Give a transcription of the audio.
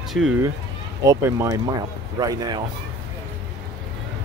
To open my map right now.